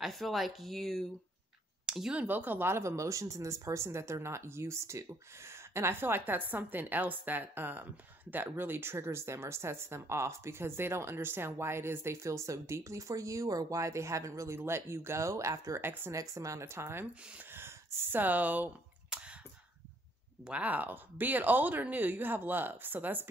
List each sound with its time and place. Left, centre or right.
0.0 s speech: centre
1.9 s speech: centre
2.1 s speech: right
13.7 s speech: right
14.6 s speech: right
15.8 s speech: right
16.1 s speech: right
17.6 s a sound: right
20.4 s speech: right